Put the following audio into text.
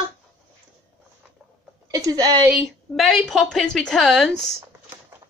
It is a Mary Poppins Returns.